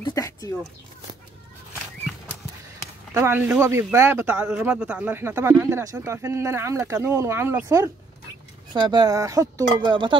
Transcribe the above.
دي تحتيه طبعا اللي هو بيبقى بتاع الرماد بتاع النار. إحنا طبعا عندنا عشان انتوا عارفين ان أنا عامله كانون وعامله فرن، فبحطه بطلع.